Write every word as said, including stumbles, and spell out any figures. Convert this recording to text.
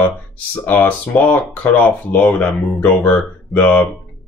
A small cutoff low that moved over the